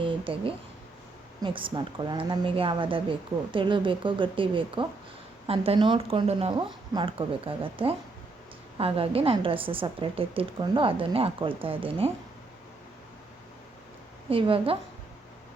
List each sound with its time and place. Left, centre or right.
0.0 s a woman's voice: right
14.3 s a woman's voice: right